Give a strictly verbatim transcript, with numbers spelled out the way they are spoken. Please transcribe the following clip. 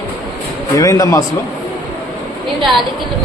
ఏమైందమ్మా అసలు? మేము ర్యాలీకి.